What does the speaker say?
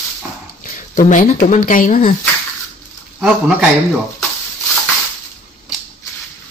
Tụi mẹ nó cũng ăn cay quá ha. Ớt của nó cay lắm rồi.